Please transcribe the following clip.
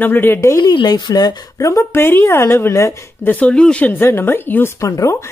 நம்மளுடைய டெய்லி லைஃப்ல ரொம்ப பெரிய அளவில் இந்த சொல்யூஷன்ஸை நம்ம யூஸ் பண்றோம்.